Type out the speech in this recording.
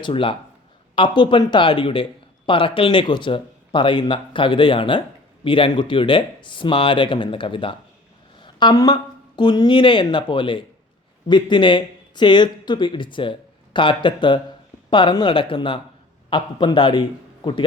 ുള്ള അപ്പൂപ്പൻ താടിയുടെ പറക്കലിനെ കുറിച്ച് പറയുന്ന കവിതയാണ് വീരാൻകുട്ടിയുടെ സ്മാരകം എന്ന കവിത. അമ്മ കുഞ്ഞിനെ എന്ന പോലെ വിത്തിനെ ചേർത്തു പിടിച്ച് കാറ്റത്ത് പറന്നു നടക്കുന്ന അപ്പൂപ്പൻ താടി കുട്ടികൾ.